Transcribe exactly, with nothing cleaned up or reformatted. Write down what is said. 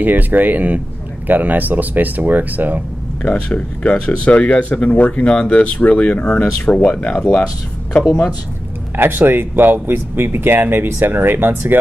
Here is great and got a nice little space to work. So. Gotcha, gotcha. So you guys have been working on this really in earnest for what now? The last couple months? Actually, well, we, we began maybe seven or eight months ago.